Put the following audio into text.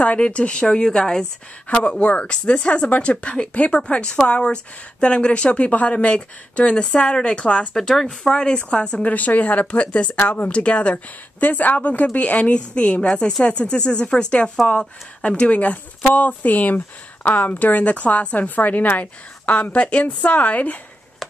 Excited to show you guys how it works. This has a bunch of paper punch flowers that I'm going to show people how to make during the Saturday class, but during Friday's class I'm going to show you how to put this album together. This album could be any theme. As I said, since this is the first day of fall, I'm doing a fall theme during the class on Friday night. But inside,